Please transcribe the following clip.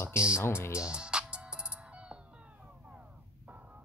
Fucking knowing, yeah.